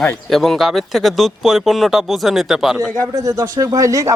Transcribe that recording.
এবং গাভীর থেকে দুধ পরিপূর্ণটা বুঝে নিতে পারবে। এই গাভীটা যে দর্শক ভাই লিখ।